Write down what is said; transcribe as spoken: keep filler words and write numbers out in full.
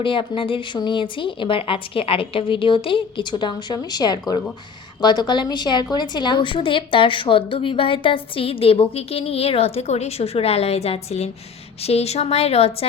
করে আপনাদের শুনিয়েছি। এবার আজকে আরেকটা ভিডিওতে কিছুটা অংশ আমি শেয়ার করব। গতকাল আমি শেয়ার করেছিলাম বসুদেব তার সদ্য বিবাহিতা স্ত্রী দেবকীকে নিয়ে রথে করে শ্বশুরালয়ে যাচ্ছিলেন। সেই সময় রথ।